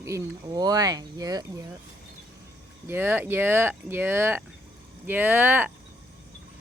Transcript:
อิน โอ้ย เยอะเยอะ เยอะเยอะเยอะ เยอะ